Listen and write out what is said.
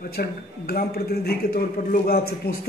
अच्छा, ग्राम प्रतिनिधि के तौर पर लोग आपसे पूछते?